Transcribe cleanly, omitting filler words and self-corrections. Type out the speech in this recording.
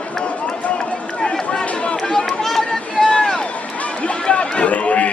Brody.